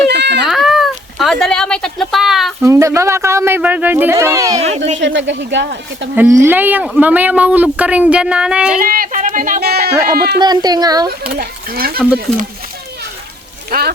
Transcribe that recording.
Ah, Oh, dali, oh, may tatlo pa. Baba ka, may burger dito. Doon siya nagahiga. Kita mo. Halay, mamaya mahulog ka rin dyan, nanay. Dali, para may maabutan. Ay, abot mo, ante nga, oh. Abot mo. Ah.